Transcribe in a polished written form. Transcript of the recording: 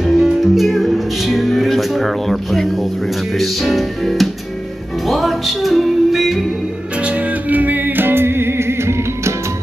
Looks like parallel or push-pull 300Bs. What you mean to me.